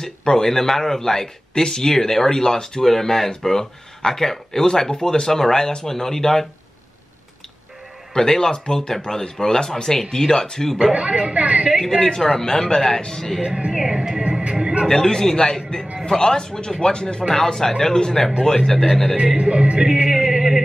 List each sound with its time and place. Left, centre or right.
0.0 s a man's voice: left
2.8 s speech: centre
8.1 s a man's voice: left
9.0 s a man's voice: left
9.4 s a man's voice: centre
11.0 s a woman's voice: right
11.9 s a man's voice: centre
13.7 s speech: right
14.2 s speech: right
14.9 s a man's voice: centre
17.3 s speech: centre
19.3 s speech: right
20.0 s music: right
20.2 s music: centre